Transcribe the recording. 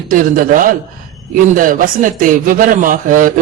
இருந்ததால் இந்த வசனத்தை விவரமாக.